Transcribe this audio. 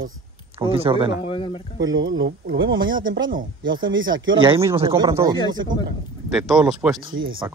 ¿Con quién se ordena? Pues lo vemos mañana temprano. Ya usted me dice a qué hora. Y ahí mismo se compran todos. Ahí mismo se compran. De todos los puestos. Sí, exacto.